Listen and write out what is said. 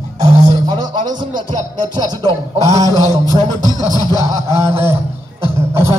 Ɔno nso na tua te dɔm. Fɔm ti dwa. Ɔfa.